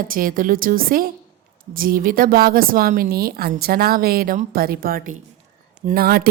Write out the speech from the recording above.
చేతులు చూసి జీవిత భాగస్వామిని అంచనా వేయడం పరిపాటి. నాటి.